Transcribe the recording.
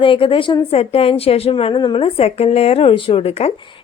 അത് ഏകദേശം ഒന്ന് സെറ്റായതിന് ശേഷം വേണം നമ്മൾ സെക്കൻഡ് ലെയർ ഒഴിച്ചു കൊടുക്കാൻ.